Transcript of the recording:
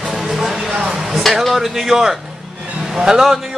Say hello to New York. Hello, New York.